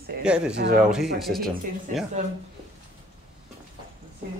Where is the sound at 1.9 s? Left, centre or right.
Right.